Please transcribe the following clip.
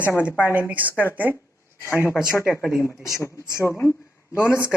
त्याच्यामध्ये पाणी मिक्स करते आणि हो का छोट्या कढईमध्ये सोडून सोडून दोनच.